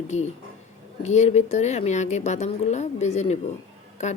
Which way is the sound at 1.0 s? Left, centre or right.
Left.